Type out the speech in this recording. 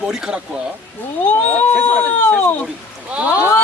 머리카락과 오! 세수 머리.